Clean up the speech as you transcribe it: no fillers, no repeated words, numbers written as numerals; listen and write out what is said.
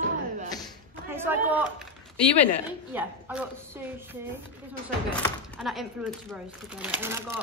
Okay, so I got. Are you in it? Yeah, I got sushi. This one's so good. And I influenced Rose to get it. And then I got.